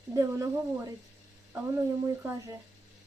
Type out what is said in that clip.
Де воно говорить? А воно йому й каже.